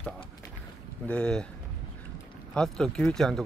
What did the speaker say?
た。で、ハツとキューちゃんと。